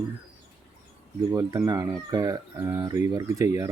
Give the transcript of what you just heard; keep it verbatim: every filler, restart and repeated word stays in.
ഇതുപോലെ തന്നെയാണ് ഒക്കെ റീവർക്ക് ചെയ്യാറ്.